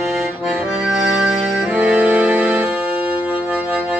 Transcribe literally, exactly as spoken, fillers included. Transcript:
(no speech)